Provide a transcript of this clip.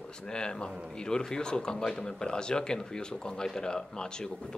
ですね。まあ、いろいろ富裕層を考えても、やっぱりアジア圏の富裕層を考えたら、まあ、中国と。